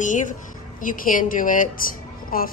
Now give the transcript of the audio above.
You can do it off.